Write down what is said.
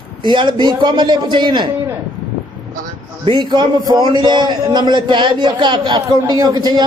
ഇയാൾ BCom അല്ലേ ഇപ്പൊ ചെയ്യണേ? BCom ഫോണില് നമ്മൾ ടാലിയൊക്കെ അക്കൗണ്ടിങ് ഒക്കെ ചെയ്യാൻ.